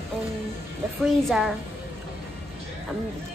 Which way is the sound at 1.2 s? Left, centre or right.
Centre.